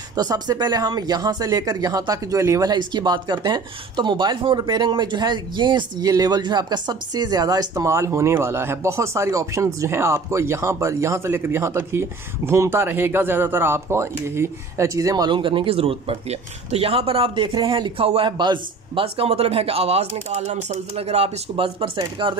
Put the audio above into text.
तो सबसे पहले हम यहाँ से लेकर यहाँ तक जो लेवल है इसकी बात करते हैं। तो mobile phone repairing में जो है ये लेवल जो है आपका सबसे ज़्यादा इस्तेमाल होने वाला है। बहुत सारी ऑप्शंस जो हैं आपको यहाँ पर, यहाँ से लेकर यहाँ तक ही घूमता रहेगा, ज़्यादातर आपको यही चीज़ें मालूम करने की ज़रूरत पड़ती है। तो यहाँ पर आप देख रहे हैं लिखा हुआ है बज़। बज़ का मतलब है कि आवाज़ निकालना मुसलसल। अगर आप इसको बज़ पर सेट कर